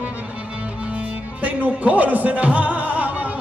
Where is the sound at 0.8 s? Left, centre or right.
Right.